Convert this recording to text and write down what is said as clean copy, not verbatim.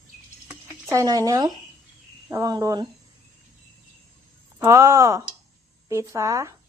ใส่หน่อยนึง ระวังโดน พอ ปิดฝา